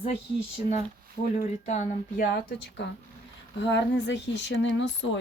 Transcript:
Захищена поліуретаном п'яточка, гарний захищений носочок.